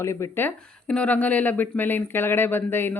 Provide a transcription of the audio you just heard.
ಬಿಟ್ಟೆ. ಇನ್ನು ರಂಗೋಲಿ ಎಲ್ಲ ಬಿಟ್ಟ ಮೇಲೆ ಇನ್ನು ಕೆಳಗಡೆ ಬಂದೆ. ಇನ್ನು.